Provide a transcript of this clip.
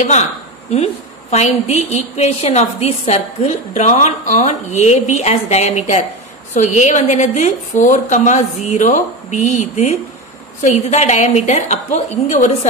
ஓகேவா? Find the equation of the circle drawn on AB as diameter. So A வந்து என்னது? 4, 0, B இது. So இதுதான் டயமீட்டர். அப்போ இங்க ஒரு